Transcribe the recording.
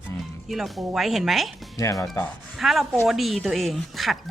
ที่เราโปไว้เห็นไหม เนี่ยเราต่อ ถ้าเราโปดีตัวเองขัด